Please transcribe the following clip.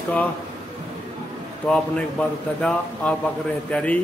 का। तो आपने एक बात बता दा, आप कर रहे हैं तैयारी।